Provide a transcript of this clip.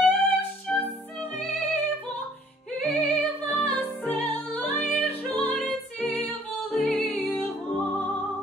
Щасливо і весела, і жартівливо.